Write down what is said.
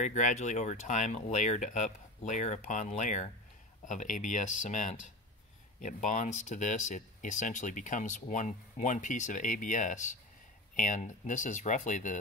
Very gradually over time, layered up layer upon layer of ABS cement. It bonds to this. It essentially becomes one piece of ABS, and this is roughly the